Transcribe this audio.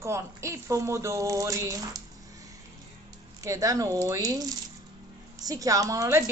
Con i pomodori, che da noi si chiamano le